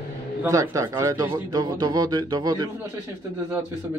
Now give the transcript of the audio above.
Tak, ale do wody. I równocześnie wtedy załatwię sobie.